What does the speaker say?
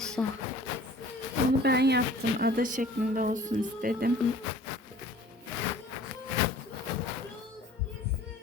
Bunu ben yaptım. Ada şeklinde olsun istedim.